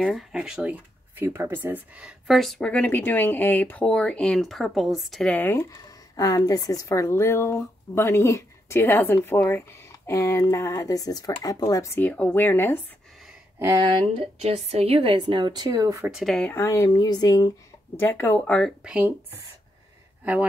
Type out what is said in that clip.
Actually, a few purposes. First, we're going to be doing a pour in purples today. This is for Lil Bunny 2004, and this is for epilepsy awareness. And just so you guys know too, for today, I am using DecoArt paints. I want